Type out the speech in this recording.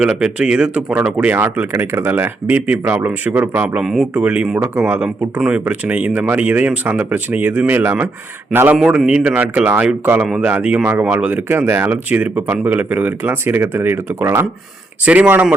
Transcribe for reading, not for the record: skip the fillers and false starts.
பெற்று எதிர்த்து போராடக்கூடிய ஆற்றல் கிடைக்கிறதால BP problem, sugar problem, மூட்டு வலி, முடக்குவாதம், புற்றுநோய் பிரச்சனை, இந்த மாதிரி இதயம் சார்ந்த பிரச்சனை எதுவுமே இல்லாமல் நலமோடு நீண்ட நாட்கள் ஆயுட்காலம் வந்து அதிகமாக வாழ்வதற்கு அந்த அலர்ச்சி எதிர்ப்பு பண்புகளை பெறுவதற்கெல்லாம் சீரகத்தினை எடுத்துக்கொள்ளலாம். செரிமானம்.